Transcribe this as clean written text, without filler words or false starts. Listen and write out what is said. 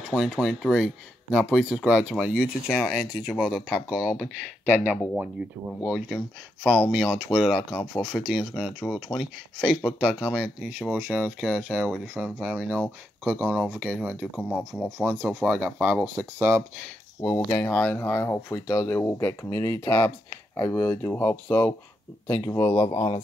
2023. Now, please subscribe to my YouTube channel, Anthony Chabot, the Pop Culture Open, that number one YouTuber in the world. You can follow me on Twitter.com 450, Instagram 220, Facebook.com, Anthony Chabot, share, share with your friends and family. Know. Click on notification when I do come up for more fun. So far, I got 506 subs. We're getting higher and higher. Hopefully, Thursday we'll get community tabs. I really do hope so. Thank you for the love, honor.